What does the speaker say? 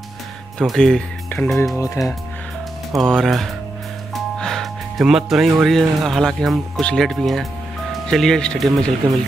क्योंकि ठंड भी बहुत है और हिम्मत तो नहीं हो रही है, हालांकि हम कुछ लेट भी हैं। चलिए स्टेडियम में चल के मिलते।